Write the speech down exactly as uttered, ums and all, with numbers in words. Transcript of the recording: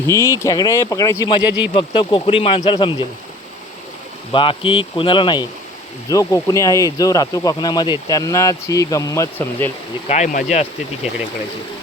ही खेकडे पकडायची मजा जी फक्त कोकणी माणसाला समजेल, बाकी कुणाला नाही. जो कोकणी आहे, जो राहतो कोकणामध्ये, त्यांनाच ही गंमत समजेल, म्हणजे काय मजा असते ती खेकडे पकडायची.